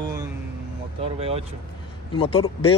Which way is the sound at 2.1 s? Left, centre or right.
Centre.